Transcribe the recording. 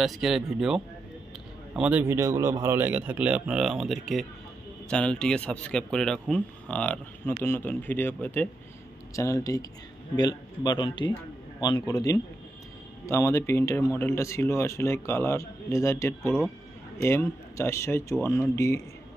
আজকের ভিডিও। আমাদের ভিডিওগুলো ভালো লেগে থাকলে আপনারা আমাদেরকে চ্যানেলটিকে সাবস্ক্রাইব করে রাখুন, আর নতুন নতুন ভিডিও পেতে চ্যানেলটি বেল বাটনটি অন করে দিন। তো আমাদের প্রিন্টারের মডেলটা ছিল আসলে কালার লেজারজেট প্রো M454D।